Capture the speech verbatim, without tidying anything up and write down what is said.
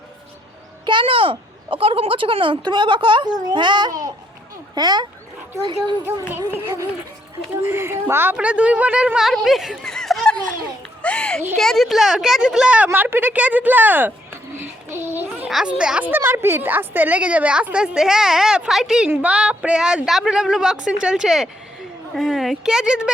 কেন ওরকম করছো কেন? তুমি বকো। হ্যাঁ হ্যাঁ, বাপরে, দুই বোনের মারপিট। কে জিতলো? কে জিতলো মারপিটে? কে জিতলো? আস্তে আস্তে মারপিট, আস্তে, লেগে যাবে, আস্তে আস্তে। হ্যাঁ হ্যাঁ, ফাইটিং। বাপরে, আজ W W boxing চলছে। হ্যাঁ, কে জিতবে?